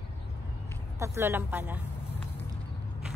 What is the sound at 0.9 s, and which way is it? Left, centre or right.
Speech, centre.